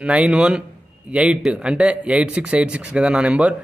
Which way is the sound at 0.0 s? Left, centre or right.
Centre.